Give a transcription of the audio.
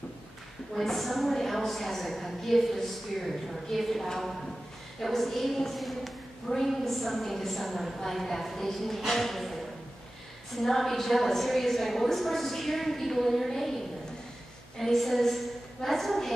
When someone else has a gift of spirit or a gift about them that was able to bring something to someone like that that they didn't have before, to not be jealous. Here he is going, well, this person's curing people in your name. And he says, that's okay.